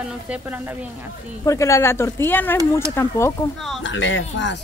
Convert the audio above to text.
No sé, pero anda bien así. Porque la tortilla no es mucho tampoco. No, no es fácil.